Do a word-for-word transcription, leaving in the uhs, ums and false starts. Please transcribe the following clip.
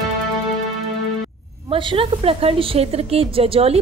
मशरक प्रखंड क्षेत्र के जजौली।